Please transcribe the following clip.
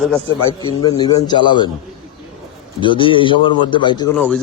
কাছ থেকে বাইক কিনবেন, নিবেন, চালাবেন। যদি এই সময়ের মধ্যে বাইকটি কোনো অভিযোগ।